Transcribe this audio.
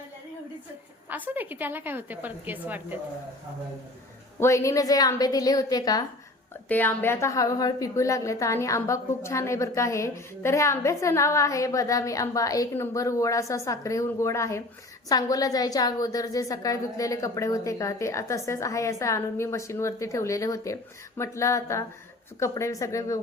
असू दे की, त्याला काय होते, परत केस वाढते. वहिनीने जे आंबे दिले होते का, ते आंबे आता हळूहळू पिकू लागलेत आणि आंबा खूप छान आहे बरं का हे. तर ह्या आंब्याचं नाव आहे बदामी आंबा. एक नंबर गोड, असा साखरेहून गोड आहे. सांगोला जायच्या अगोदर जे सकाळी धुतलेले कपडे होते का, ते तसेच आहे असं आणून मी मशीनवरती ठेवलेले होते. म्हटलं आता कपडे सगळे.